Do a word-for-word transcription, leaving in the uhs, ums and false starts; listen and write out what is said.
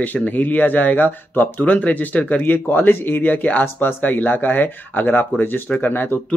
नहीं लिया जाएगा, तो आप तुरंत रजिस्टर करिए। कॉलेज एरिया के आसपास का इलाका है, अगर आपको रजिस्टर करना है तो।